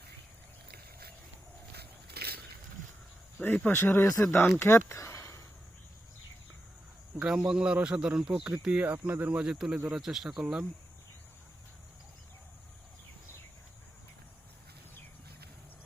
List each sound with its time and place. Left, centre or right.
3.3 s speech: centre; by 4.4 s left
4.6 s a sound: left
7.2 s speech: centre
9.4 s speech: centre